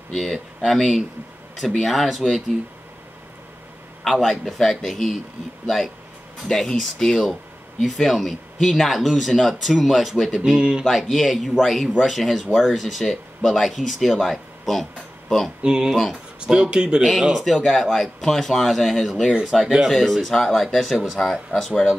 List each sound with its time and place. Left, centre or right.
0.1 s speech: centre
4.0 s speech: centre
6.4 s speech: centre
10.9 s speech: centre
15.6 s speech: centre
17.0 s speech: centre
18.2 s speech: centre